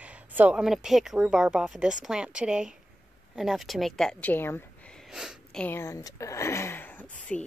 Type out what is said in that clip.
So I'm going to pick rhubarb off of this plant today, enough to make that jam. And let's see.